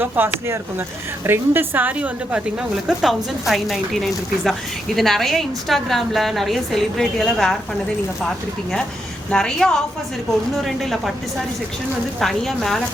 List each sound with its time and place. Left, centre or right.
0.0 s a woman's voice: right
2.8 s a woman's voice: centre
9.3 s a woman's voice: centre
12.2 s a woman's voice: centre